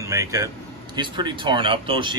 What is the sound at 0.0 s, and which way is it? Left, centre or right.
A man's voice, centre.